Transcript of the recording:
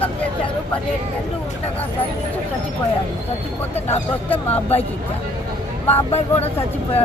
చేశారు. 17 నెలలు ఉండగా సర్వీసు చచ్చిపోయాడు. చచ్చిపోతే నాకు వస్తే మా అబ్బాయికి ఇచ్చారు. మా అబ్బాయి కూడా చచ్చిపోయాడు.